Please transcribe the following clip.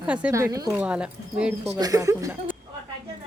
కాసేపు పెట్టుకోవాలి, వేడి పొగలు రాకుండా.